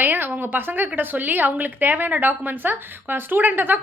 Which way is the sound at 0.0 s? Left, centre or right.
Right.